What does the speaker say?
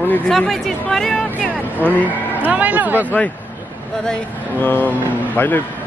सबै चिज पर्यो, के गर्ने? अनि रमाइलो। सुभाष भाइ, भाइले।